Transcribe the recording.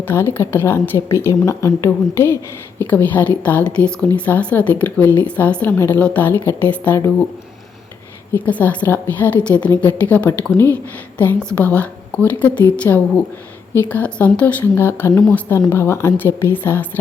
తాళి కట్టరా అని చెప్పి యమున అంటూ ఉంటే ఇక విహారి తాళి తీసుకుని సహస్ర దగ్గరికి వెళ్ళి సహస్ర మెడలో తాళి కట్టేస్తాడు. ఇక సహస్ర విహారి చేతిని గట్టిగా పట్టుకుని, thanks బావా, కోరిక తీర్చావు, ఇక సంతోషంగా కన్ను మూస్తాను బావా అని చెప్పి సహస్ర.